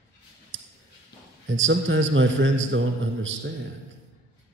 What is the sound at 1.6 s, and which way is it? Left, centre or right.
A man's voice, right.